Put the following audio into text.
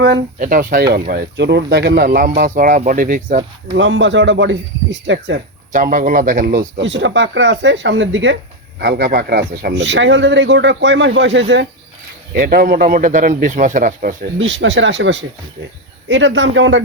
এটাও শাহিওয়াল ভাই। চুরুট দেখেন না, লম্বা চড়া বডি ফিক্সার। লম্বা চওড়া বডি স্ট্রাকচার। চামড়া গোলা দেখেন লুজ কত। কিছুটা পাকড়া আছে সামনের দিকে। হালকা পাকড়া আছে সামনে। শাহিওয়াল জাতের এই গরুটার কয় মাস বয়স হয়েছে? এটাও মোটামুটি ধরেন 20 মাসের আশপাশে। 20 মাসের আশেপাশে। জি। এটার দাম কেমন?